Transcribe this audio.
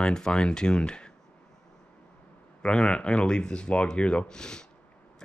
Fine-tuned. But I'm gonna leave this vlog here though.